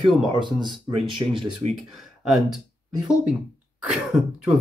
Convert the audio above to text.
Few of Morrison's range change this week, and they've all been to a